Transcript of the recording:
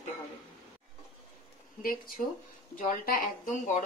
হবে। দেখছো জলটা একদম গরম।